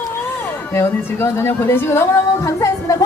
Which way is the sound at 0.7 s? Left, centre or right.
Left.